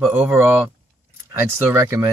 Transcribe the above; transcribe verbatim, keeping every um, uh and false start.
But overall, I'd still recommend.